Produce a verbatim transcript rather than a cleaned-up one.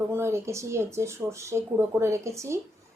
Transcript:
রেখেছি হচ্ছে সর্ষে কুড়ো করে রেখেছি।